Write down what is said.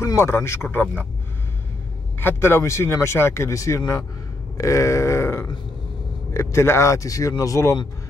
كل مرة نشكر ربنا، حتى لو يصيرنا مشاكل، يصيرنا ابتلاءات، يصيرنا ظلم.